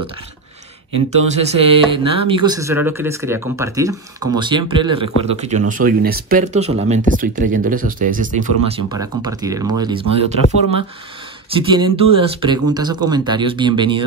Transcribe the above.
Entonces, nada amigos, eso era lo que les quería compartir. Como siempre, les recuerdo que yo no soy un experto, solamente estoy trayéndoles a ustedes esta información para compartir el modelismo de otra forma. Si tienen dudas, preguntas o comentarios, bienvenidos.